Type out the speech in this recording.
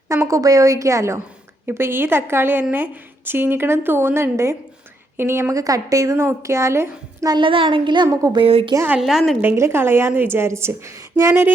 നമുക്ക് ഉപയോഗിക്കാമല്ലോ. ഇപ്പോൾ ഈ തക്കാളി തന്നെ ചീഞ്ഞിക്കണമെന്ന് തോന്നുന്നുണ്ട്. ഇനി നമുക്ക് കട്ട് ചെയ്ത് നോക്കിയാൽ നല്ലതാണെങ്കിൽ നമുക്ക് ഉപയോഗിക്കാം, അല്ലാന്നുണ്ടെങ്കിൽ കളയാമെന്ന് വിചാരിച്ച് ഞാനൊരു.